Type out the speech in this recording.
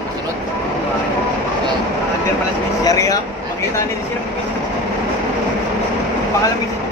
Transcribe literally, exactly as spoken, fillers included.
Sunod. Under pala si Misis Yari ah. Makita niya sila misis. Pangalan misis.